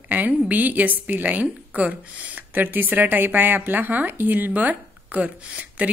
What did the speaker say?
And B spline curve. तर तिसरा type आहे आपला हा हिल्बर्ट कर्व. तर.